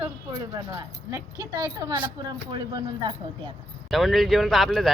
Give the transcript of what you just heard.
पुरणपोळी बनवा. नक्की ताई, तुम्हाला पुरणपोळी बनवून दाखवते आता. तर मंडळी, जेवण तर आपलं झालं.